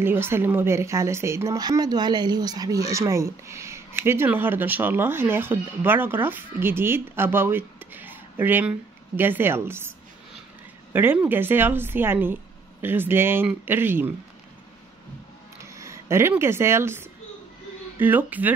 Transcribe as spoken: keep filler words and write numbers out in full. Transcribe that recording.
وسلم وبارك على سيدنا محمد وعلى آله وصحبه أجمعين. في فيديو النهاردة إن شاء الله هناخد paragraph جديد about rhim gazelles. Rhim gazelles يعني غزلان الريم. Rhim gazelles look very.